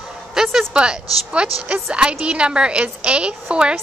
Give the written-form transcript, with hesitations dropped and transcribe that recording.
This is Butch. Butch's ID number is A4.